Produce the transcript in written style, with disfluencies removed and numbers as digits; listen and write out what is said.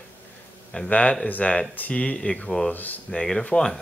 And that is at t equals negative 1.